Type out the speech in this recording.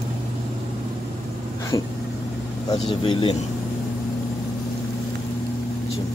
That's the feeling.